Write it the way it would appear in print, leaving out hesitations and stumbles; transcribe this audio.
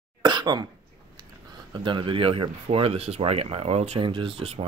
I've done a video here before. This is where I get my oil changes. Just